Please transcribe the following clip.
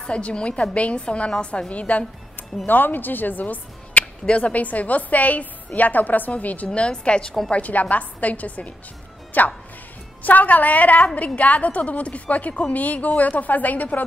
De muita bênção na nossa vida. Em nome de Jesus. Que Deus abençoe vocês e até o próximo vídeo. Não esquece de compartilhar bastante esse vídeo. Tchau! Tchau, galera! Obrigada a todo mundo que ficou aqui comigo. Eu tô fazendo e